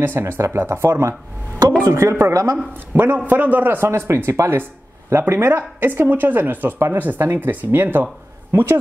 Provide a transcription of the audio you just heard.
En nuestra plataforma. ¿Cómo surgió el programa? Bueno, fueron dos razones principales. La primera es que muchos de nuestros partners están en crecimiento. Muchos